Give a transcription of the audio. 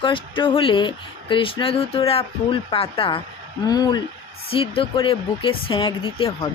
কষ্ট হলে কৃষ্ণধুতুরা ফুল, পাতা, মূল সিদ্ধ করে বুকে সেঁক দিতে হবে।